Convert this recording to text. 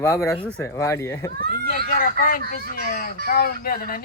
બાબરા શું છે વાડીએ? 11 કેરા પાઈને પછી કાળું બે જણા.